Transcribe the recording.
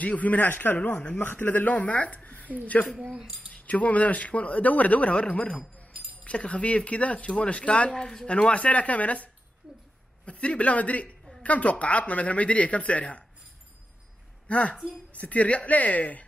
وفي منها اشكال وألوان، انت ما أخذت الا ذا اللون بعد. شوف، تشوفون مثلا تشوفون، دورها ورهم بشكل خفيف كذا، تشوفون اشكال أنواع. سعرها كم يا انس؟ ما تدري بالله ما تدري كم توقع؟ عطنا مثلا ميدالية كم سعرها؟ ها 60 ريال. ليه؟